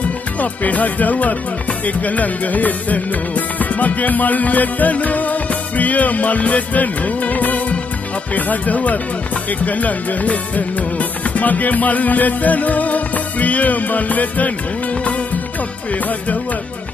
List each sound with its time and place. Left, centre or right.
0.4 s speech: left
9.5 s music: left
15.9 s speech: left